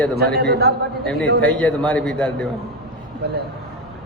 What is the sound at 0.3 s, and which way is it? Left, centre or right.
Speech, right.